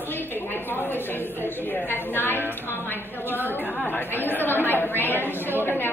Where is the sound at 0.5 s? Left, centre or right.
Left.